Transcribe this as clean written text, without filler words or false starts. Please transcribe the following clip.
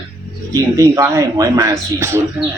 จริงติ้งก็ให้หวยมา 405